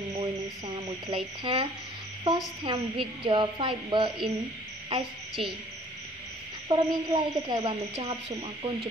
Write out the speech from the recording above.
ជាមួយនឹងសារមួយខ្លីថា "First time with your fiber in SG"។ ព័ត៌មានខ្លីក៏ត្រូវបានបញ្ចប់សូមអរគុណ។